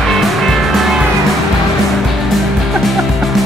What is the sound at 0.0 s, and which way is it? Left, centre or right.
Music, centre.